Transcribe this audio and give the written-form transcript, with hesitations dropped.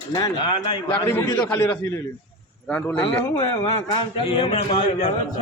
ના ના. લાકડી મૂકી દો, ખાલી રસી લઈ લે. રાંડું લઈ લે. શું હે, વાં કામ ચાલુ. એમણે આવી જાય.